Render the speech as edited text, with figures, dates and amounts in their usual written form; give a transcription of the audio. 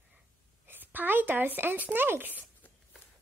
Spiders and snakes.